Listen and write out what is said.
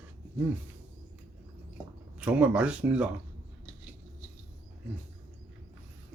정말 맛있습니다.